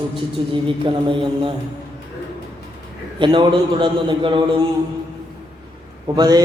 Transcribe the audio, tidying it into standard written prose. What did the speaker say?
സൂക്ഷിച്ചു ജീവിക്കണമേ എന്ന് എന്നോടും തുടർന്ന് നിങ്ങളോടും.